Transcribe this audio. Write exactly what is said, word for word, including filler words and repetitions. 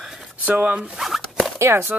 So, um, yeah, so.